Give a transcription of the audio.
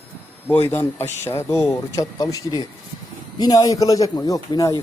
Boydan aşağı doğru çatlamış gidiyor. Bina yıkılacak mı? Yok, bina.